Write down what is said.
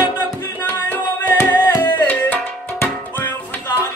دکھ نہ ہووے۔ اوئے افضال۔